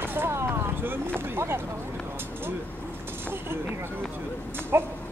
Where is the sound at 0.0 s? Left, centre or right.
Right.